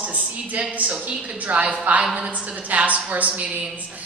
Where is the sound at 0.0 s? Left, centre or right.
Right.